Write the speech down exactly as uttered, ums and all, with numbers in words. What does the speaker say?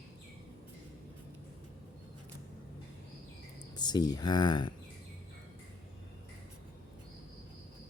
สี่ห้า